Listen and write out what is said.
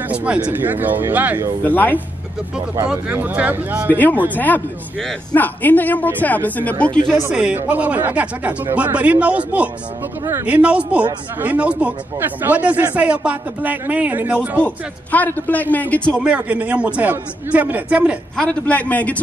Explain to me. The life? The Book of Thoth, the Emerald Tablets. The Emerald Tablets? Yes. Now, in the Emerald Tablets, in the book you just said, wait, I got you. But in those books, in those books, what does it say about the black man in those books? How did the black man get to America in the Emerald Tablets? Tell me that. How did the black man get to